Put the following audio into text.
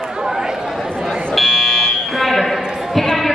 Driver, pick up your